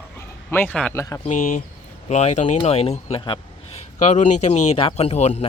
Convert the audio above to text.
ไม่ขาดนะครับ มีรอยตรงนี้หน่อยนึงนะครับ ก็รุ่นนี้จะมี draft control นะ